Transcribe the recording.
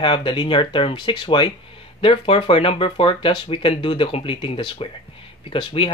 Have the linear term 6y. Therefore, for number 4, class, we can do the completing the square because we